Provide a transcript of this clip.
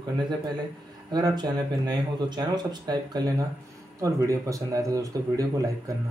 करने से पहले अगर आप चैनल पर नए हो तो चैनल सब्सक्राइब कर लेना और वीडियो पसंद आए तो दोस्तों वीडियो को लाइक करना।